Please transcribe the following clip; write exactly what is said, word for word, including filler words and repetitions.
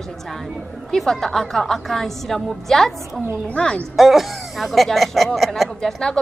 Cyane kwifata aka- akanshyira mu byatsi umuntu nkanjye, ntabwo byashoboka, ntabwo byashoboka, ntabwo.